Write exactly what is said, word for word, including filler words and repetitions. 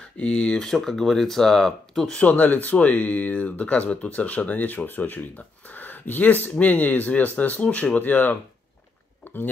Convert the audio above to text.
И все, как говорится, тут все налицо, и доказывать тут совершенно нечего, все очевидно. Есть менее известные случаи. Вот я